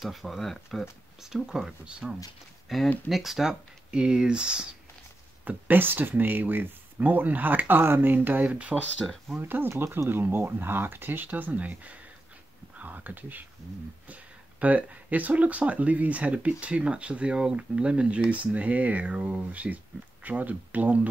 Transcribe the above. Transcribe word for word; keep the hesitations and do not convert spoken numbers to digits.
Stuff like that, but still quite a good song. And next up is The Best of Me with Morten Harket, oh, I mean David Foster. Well, it does look a little Morten Harketish, doesn't he? Harketish? Mm. But it sort of looks like Livy's had a bit too much of the old lemon juice in the hair, or she's tried to blonde.